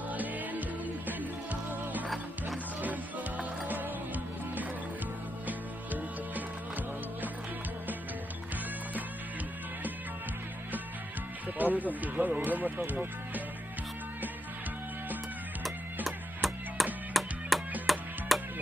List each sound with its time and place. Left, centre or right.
0.1 s music: right
11.5 s speech: right
16.3 s music: centre